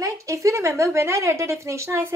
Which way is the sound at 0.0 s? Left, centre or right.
Right.